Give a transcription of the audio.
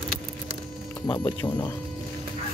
Kumabot yung ano.